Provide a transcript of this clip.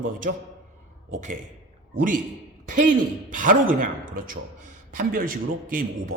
거겠죠? 오케이. 우리 태인이 바로 그냥 그렇죠. 판별식으로 game over.